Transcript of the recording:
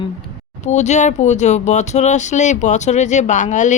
পুজো আর পুজো, বছর আসলেই বছরে যে বাঙালি।